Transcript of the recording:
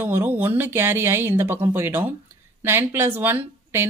வரும். 1 கேரி ஆகி இந்த பக்கம் போயிடும். 9 + 1 10.